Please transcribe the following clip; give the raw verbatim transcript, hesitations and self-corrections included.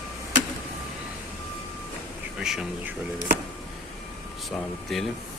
Şu ışığımızı şöyle bir sabitleyelim.